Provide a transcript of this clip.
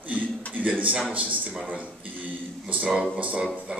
Y idealizamos este manual y nos tardamos.